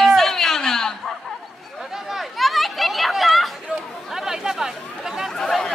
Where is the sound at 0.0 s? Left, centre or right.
Centre.